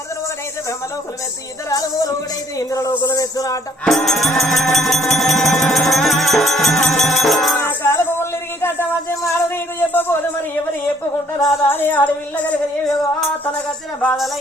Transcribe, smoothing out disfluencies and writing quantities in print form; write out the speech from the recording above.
ఒకటైతే బ్రహ్మలోకులు మెచ్చు, ఇద్దరు మూలు ఒకటైతే ఇంద్రలోకులు మెచ్చునాట. కాలకు ముళ్ళిరిగి కట్ట మధ్య మారు నీకు చెప్పబోదు మరి ఎవరు చెప్పుకుంటారా అని ఆడవిల్ల కలిగిన తనకచ్చిన బాధల.